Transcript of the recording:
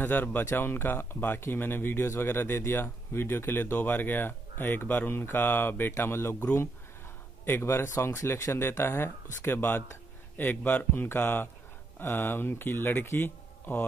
हज़ार बचा उनका। बाकी मैंने वीडियोस वगैरह दे दिया। वीडियो के लिए 2 बार गया, एक बार उनका बेटा मतलब ग्रूम एक बार सॉन्ग सिलेक्शन देता है, उसके बाद एक बार उनकी लड़की। और।